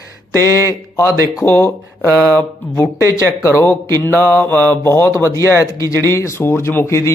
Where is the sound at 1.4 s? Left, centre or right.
Left.